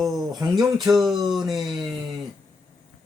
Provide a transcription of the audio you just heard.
홍경천의.